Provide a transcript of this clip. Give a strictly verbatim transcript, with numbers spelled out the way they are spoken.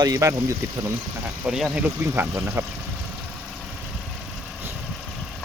อดีบ้านผมอยู่ติดถนนนะฮะขออนุญาตให้รถวิ่งผ่านก่อนนะครับ